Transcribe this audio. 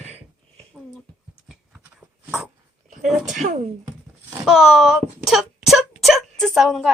그래서 참. 첩첩첩 싸우는 거.